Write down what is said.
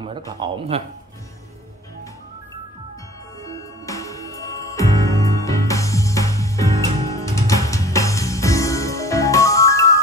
Rất là ổn ha.